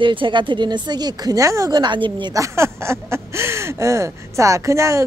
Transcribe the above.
제가 드리는 쓱이 그냥 흙은 아닙니다. 자, 그냥.